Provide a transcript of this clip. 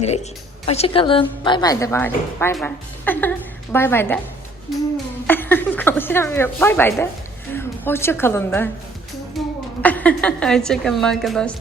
Direkt. Hoşçakalın. Bay bay de bari. Bay bay. Bay bay de. Konuşamıyorum. Bay bay de. Hoşçakalın de. Hoşçakalın arkadaşlar.